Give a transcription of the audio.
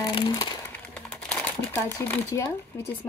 And Bikaji Bhujia, which is